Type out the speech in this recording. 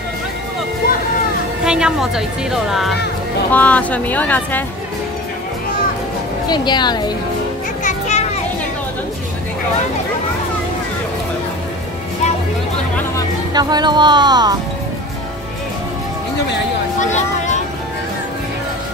聽音樂就知道啦。哇！上面嗰架車，驚唔驚啊你？一架車係。入去咯喎！影咗未啊？呢個？我入去啦。